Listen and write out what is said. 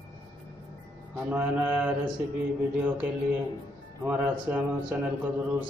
और नया नया रेसिपी वीडियो के लिए हमारा चैनल को ज़रूर।